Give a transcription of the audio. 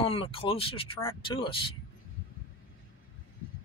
On the closest track to us.